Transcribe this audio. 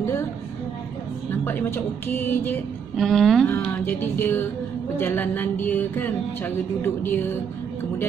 Nampak dia macam okey je. Jadi dia perjalanan dia kan, cara duduk dia, kemudian.